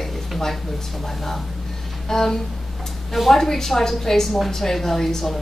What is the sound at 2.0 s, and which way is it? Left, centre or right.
Speech, centre.